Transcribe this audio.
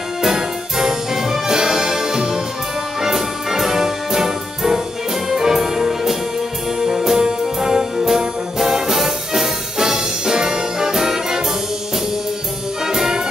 (no speech)